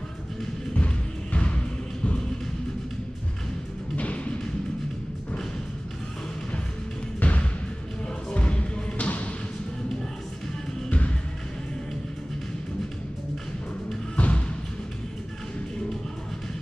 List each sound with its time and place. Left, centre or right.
0.7 s music: left
3.9 s music: left
7.2 s music: left
8.3 s basketball bounce: left
14.1 s music: left